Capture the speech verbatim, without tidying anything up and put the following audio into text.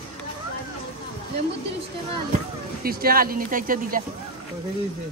লেম্বু তিরিশ টাকা। ত্রিশ টাকা আলি নিতে ইচ্ছা দিলা।